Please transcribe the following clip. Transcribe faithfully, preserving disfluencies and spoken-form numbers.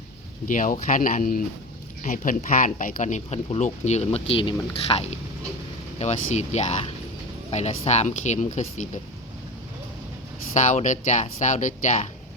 เดี๋ยวขั้นอันให้เพิ่นผ่านไปก่อนนี่เพิ่นผู้ลูกยืนเมื่อกี้นี่มันไข่ แต่ว่าฉีดยาไปละสามเข็มคือสีแบบเศร้าเด้อจ้าเศร้าเด้อจ้า